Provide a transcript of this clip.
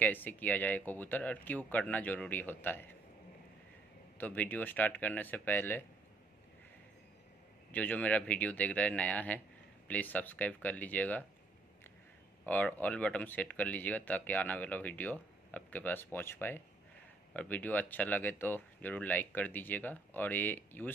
कैसे किया जाए कबूतर और क्यों करना ज़रूरी होता है। तो वीडियो स्टार्ट करने से पहले जो जो मेरा वीडियो देख रहा है नया है, प्लीज़ सब्सक्राइब कर लीजिएगा और all button set कर लीजिएगा ताकि आने वाला वीडियो आपके पास पहुंच पाए। और वीडियो अच्छा लगे तो ज़रूर लाइक कर दीजिएगा। और ये यूज़।